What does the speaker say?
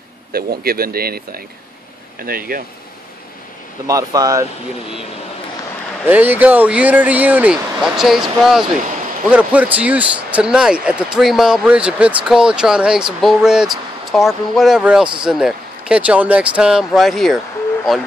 That won't give in to anything. And there you go. The modified Uni to Uni. There you go, Uni to Uni by Chase Crosby. We're going to put it to use tonight at the 3 Mile Bridge in Pensacola, trying to hang some bull reds, tarpon, whatever else is in there. Catch y'all next time right here on